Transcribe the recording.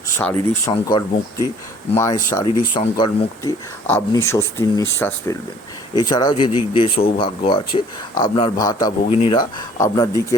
শারীরিক সংকট মুক্তি, মায়ের শারীরিক সংকট মুক্তি, আপনি স্বস্তির নিঃশ্বাস ফেলবেন। এছাড়াও যে দিক দিয়ে সৌভাগ্য আছে, আপনার ভ্রাতা ভগিনীরা আপনার দিকে।